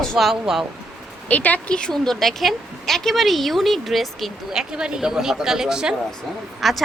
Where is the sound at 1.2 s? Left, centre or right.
Left; by 5.9 s centre.